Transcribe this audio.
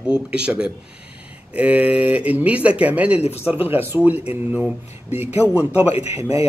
حبوب الشباب. الميزة كمان اللي في ستارفيل غسول انه بيكون طبقه حماية.